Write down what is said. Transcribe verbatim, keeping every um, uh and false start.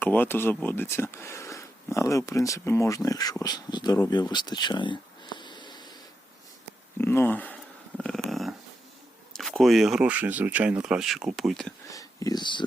Важковато заводиться. Але, в принципі, можна, якщо у вас здоров'я вистачає. Ну, е, в кого є гроші, звичайно, краще купуйте із.